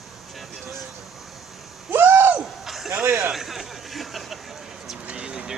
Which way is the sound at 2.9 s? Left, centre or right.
Right.